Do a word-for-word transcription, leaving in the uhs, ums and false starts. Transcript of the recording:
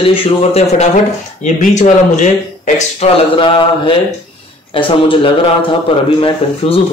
चलिए शुरू करते हैं फटाफट। ये बीच वाला मुझे एक्स्ट्रा लग रहा है, ऐसा मुझे लग रहा था, पर अभी मैं कंफ्यूज हूँ।